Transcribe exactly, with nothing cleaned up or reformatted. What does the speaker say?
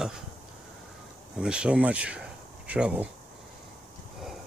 I'm in so much trouble.